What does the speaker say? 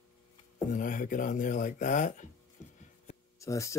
And then I hook it on there like that. So I still